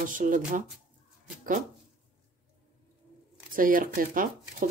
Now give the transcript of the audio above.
نشلضها هكا حتى هي رقيقه.